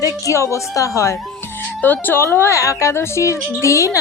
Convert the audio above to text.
কি অবস্থা হয়। তো চলো একাদশীর দিন।